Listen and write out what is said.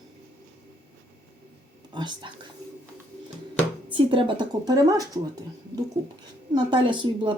Ось так. Ці треба тако перемащувати до кубки. Наталя собі була.